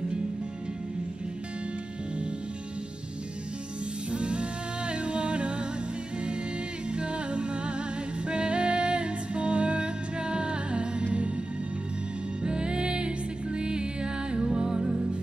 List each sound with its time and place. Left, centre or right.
4.1 s music: right
6.9 s music: right
12.4 s music: right